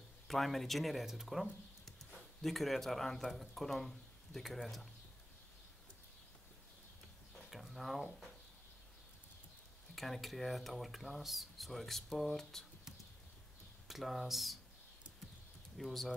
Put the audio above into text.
Primary generated column decorator and the column decorator. Okay, now we can create our class. So export class user.